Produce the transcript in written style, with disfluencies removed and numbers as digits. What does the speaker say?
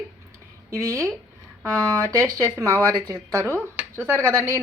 ఇది టేస్ట్ చేసి మా వారే చెప్తారు. చూసారు కదండి.